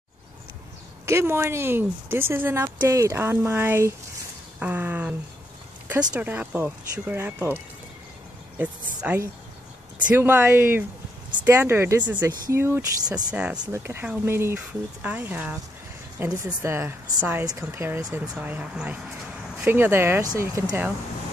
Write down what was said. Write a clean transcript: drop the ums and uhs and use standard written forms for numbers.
Good morning. This is an update on my custard apple, sugar apple. To my standard, this is a huge success. Look at how many fruits I have. And this is the size comparison, so I have my finger there so you can tell.